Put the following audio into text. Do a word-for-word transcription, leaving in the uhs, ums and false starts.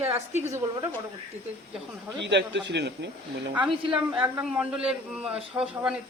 আর আজকে কিছু বলবো না, পরবর্তীতে যখন হবে। কি দায়িত্ব ছিলেন আপনি মহিলা? আমি ছিলাম এক নং মণ্ডলের উম, সহ সভানেত্রী।